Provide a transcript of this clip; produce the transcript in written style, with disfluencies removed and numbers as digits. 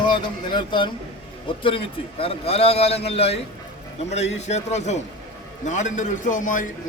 സൗഹാർദ്ദം നിലനിർത്താനും ഒത്തൊരുമിച്ച്, കാരണം കാലാകാലങ്ങളിലായി നമ്മുടെ ഈ ക്ഷേത്രോത്സവം നാടിന്റെ ഒരു ഉത്സവമായി.